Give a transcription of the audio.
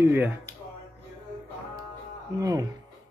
Weer. Nou.